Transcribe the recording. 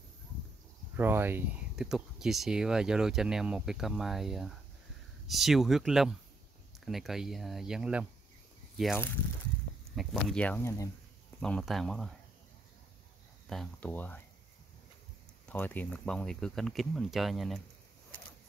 Rồi tiếp tục chia sẻ và giao lưu cho anh em một cái cây mai siêu huyết long. Cái này cây giáng long giáo, mạch bông giáo nha anh em. Bông nó tàn mất rồi, tàn tùa rồi. Thôi thì mạch bông thì cứ cánh kính mình chơi nha anh em.